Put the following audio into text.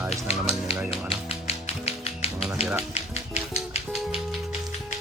Ayos na naman nila yung ano, mga natira.